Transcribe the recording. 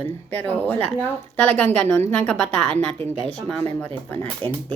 Pero wala. Talagang ganun, ng kabataan natin, guys, yung mga memory po natin.